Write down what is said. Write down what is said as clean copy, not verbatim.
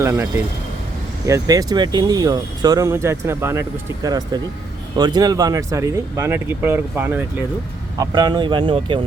అన్నట్టు ఇది. ఇక పేస్ట్ పెట్టింది. ఇగో షోరూమ్ నుంచి వచ్చిన బానట్కు స్టిక్కర్ వస్తుంది. Original bonnet sir ఇది. బానట్కి ఇప్పటివరకు పాన పెట్టలేదు. అప్రాను ఇవన్నీ ఓకే ఉన్నాయి.